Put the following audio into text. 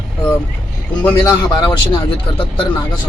कुंभमेळा हा 12 वर्षांनी आयोजित करतात, तर नागा.